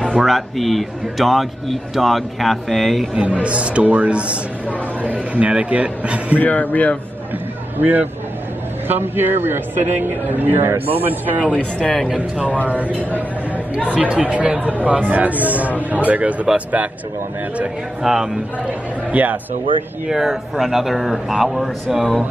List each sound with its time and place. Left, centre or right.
0.1 s a man's voice: centre
3.2 s speech: right
6.3 s speech: left
7.8 s speech: right
8.8 s a man's voice: right
11.4 s a woman's voice: left
12.6 s speech: right
13.8 s speech: right
18.0 s a man's voice: centre
19.1 s speech: right
20.1 s a man's voice: centre